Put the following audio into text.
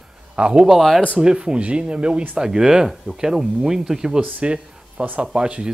@laerciorefundini é meu Instagram. Eu quero muito que você faça parte